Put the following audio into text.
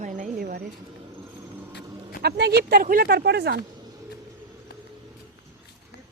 হয় নাই লেবারের। আপনি ইফতার খুলে তারপরে যান।